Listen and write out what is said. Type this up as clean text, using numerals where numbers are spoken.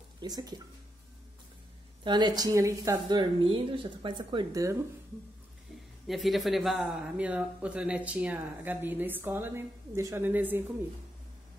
Isso aqui, ó. Tem uma netinha ali que tá dormindo, já tá quase acordando. Minha filha foi levar a minha outra netinha, a Gabi, na escola, né? Deixou a nenezinha comigo.